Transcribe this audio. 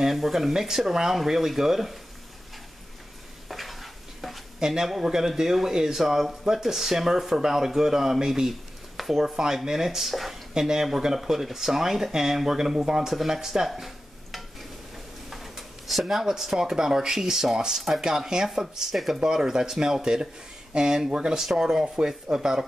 And we're going to mix it around really good. And then what we're going to do is let this simmer for about a good maybe 4 or 5 minutes. And then we're going to put it aside and we're going to move on to the next step. So now let's talk about our cheese sauce. I've got half a stick of butter that's melted, and we're going to start off with about a